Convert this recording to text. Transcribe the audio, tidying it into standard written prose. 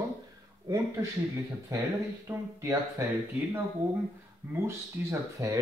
Unterschiedliche Pfeilrichtung, der Pfeil geht nach oben, muss dieser Pfeil